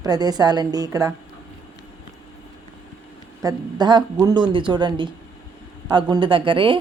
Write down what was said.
ప్రదేశాలండి. ఇక్కడ పెద్ద గుండు ఉంది చూడండి. ఆ గుండు దగ్గరే.